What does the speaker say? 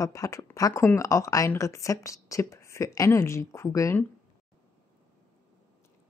Verpackung auch ein Rezepttipp für Energy-Kugeln.